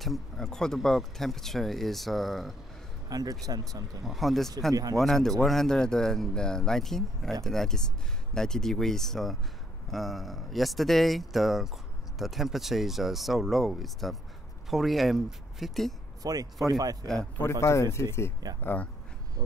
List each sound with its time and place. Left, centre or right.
0.0 s speech: centre
3.1 s speech: right
4.0 s speech: centre
16.2 s speech: right
17.4 s speech: left
18.6 s speech: left